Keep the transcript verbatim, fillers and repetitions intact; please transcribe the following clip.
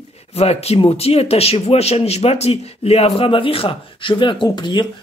Va kimoti et hashavua shanishbati le Avram avicha. Je vais accomplir.